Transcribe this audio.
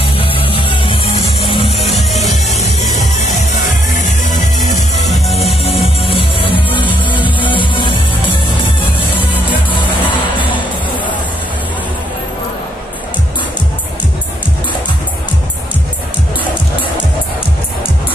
(no speech)